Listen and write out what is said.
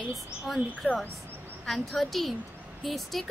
On the cross. And 13th, he is taken.